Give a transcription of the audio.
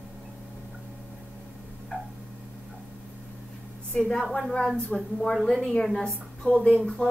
See, that one runs with more linearness pulled in